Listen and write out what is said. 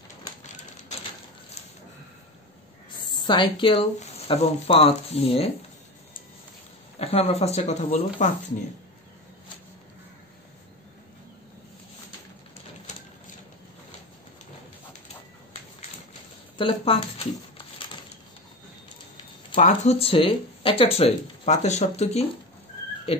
Cycle এবং path নিয়ে। এখন আমরা ফার্স্টে কথা বলবো পাথ নিয়ে। তাহলে পাথ কি? পাথ হচ্ছে একটা ট্রেইল। পাথের শর্ত কি?